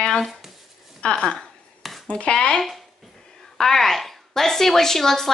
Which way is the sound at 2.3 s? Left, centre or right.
Centre.